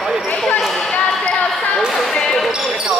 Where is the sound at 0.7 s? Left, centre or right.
Left.